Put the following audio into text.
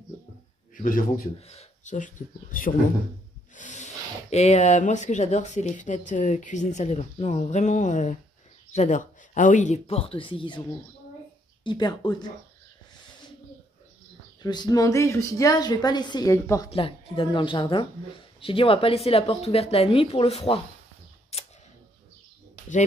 Je sais pas si ça fonctionne. Ça, je sais pas. Sûrement. Et moi, ce que j'adore, c'est les fenêtres cuisine, salle de bain. Non, vraiment, j'adore. Ah oui, les portes aussi qui sont hyper hautes. Je me suis demandé, je me suis dit, ah, je vais pas laisser. Il y a une porte là qui donne dans le jardin. J'ai dit, on va pas laisser la porte ouverte la nuit pour le froid. J'avais